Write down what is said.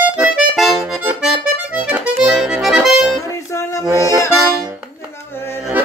Marisol la mía.